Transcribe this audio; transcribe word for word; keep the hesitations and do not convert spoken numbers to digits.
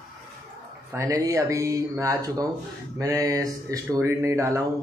Finally अभी मैं आ चुका हूँ, मैंने स्टोरी नहीं डाला हूँ।